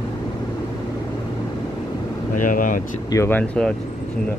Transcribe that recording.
大家帮我有班车到真的。